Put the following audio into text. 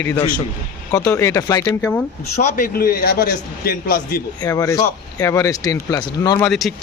দর্শক, কত এটা ফ্লাইট টাইম কেমন? সব এগুলো এভারেজ 10+ দিব। এভারেজ। সব। এভারেজ 10+। নর্মালি ঠিক।